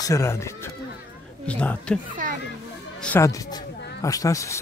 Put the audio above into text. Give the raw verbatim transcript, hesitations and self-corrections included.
Se radi tu? Znate? Sadimo. Sadite. A šta se